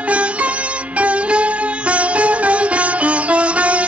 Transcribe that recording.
(no speech)